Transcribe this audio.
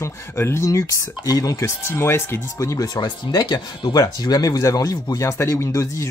Linux et donc SteamOS qui est disponible sur la Steam Deck. Donc voilà, si jamais vous avez envie, vous pouviez installer Windows 10.